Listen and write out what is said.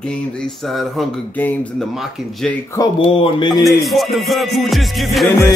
Games, A-side, Hunger Games, and the Mockingjay. Come on, Mini. Fuck the verbal, just give it a rest.